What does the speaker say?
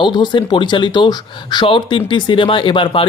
হোসেন পরিচালিত শর্ট তিনটি সিনেমা এবার পাড়ি।